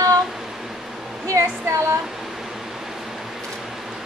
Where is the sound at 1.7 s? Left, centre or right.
Right.